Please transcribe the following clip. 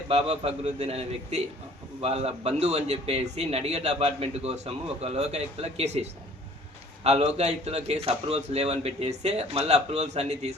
బాబా ఫక్రుద్దీన్ అనే వ్యక్తి వాళ్ళ బంధువు అని చెప్పేసి నడిగడ్డ అపార్ట్మెంట్ కోసము ఒక లోకాయుక్తలో కేసు వేసినారు. ఆ లోకాయుక్తలో కేసు అప్రూవల్స్ లేవని పెట్టేస్తే మళ్ళీ అప్రూవల్స్ అన్నీ.